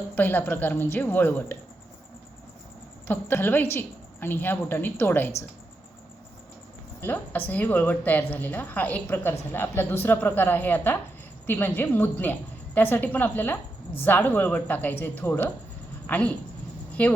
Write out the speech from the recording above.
पहिला प्रकार म्हणजे वळवट. फक्त हलवायची आणि ह्या बोटांनी तोडायचं. असं हे वळवट तयार झालेला हा एक प्रकार झाला. आपला दुसरा प्रकार आहे आता ती म्हणजे मुदण्या. त्यासाठी पण आपल्याला जाड वळवट टाकायचं आहे थोडं आणि हे.